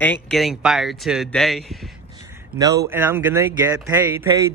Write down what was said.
Ain't getting fired today. No, and I'm gonna get paid. Paid.